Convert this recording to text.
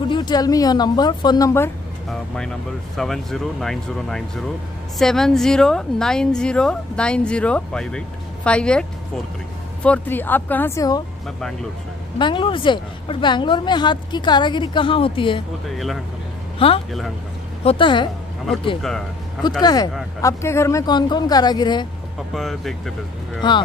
Could you tell me your number, phone number? My number 709090 709090 58 58 43. 43. आप कहाँ से हो? मैं बैंगलोर से। बैंगलोर से। बट बैंगलोर में हाथ की कारागिरी कहाँ होती है? होता है यलहंका में। हाँ, यलहंका होता है। ओके, हमारा खुद का है। खुद का है। हाँ, आपके घर में कौन कौन कारागिर है? पापा देखते बिजनेस। हाँ।